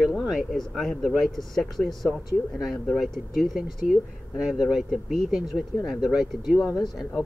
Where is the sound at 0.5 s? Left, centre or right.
Centre.